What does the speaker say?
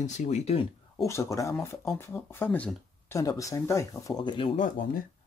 See what you're doing. Also got that off Amazon. Turned up the same day. I thought I'd get a little light one there.